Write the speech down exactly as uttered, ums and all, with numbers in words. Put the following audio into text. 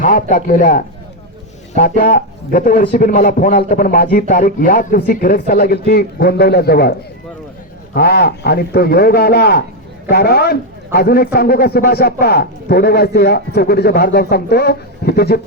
हात टाकलेल्या तात्या. गतवर्षी पण मला फोन आलता, पण माझी तारीख याच दिवशी गिरकसाला गेलती गोंदवल्याजवळ. हा, आणि तो योग आला. कारण अजून एक सांगू का सुभाष आप्पा? थोडं वाजते या चौकटीच्या बाहेर जाऊन सांगतो. इथे जे.